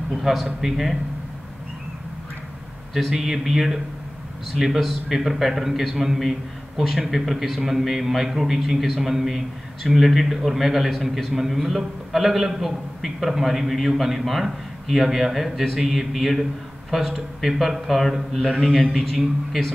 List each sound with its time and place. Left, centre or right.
0.1 s a man's voice: centre
2.9 s a man's voice: centre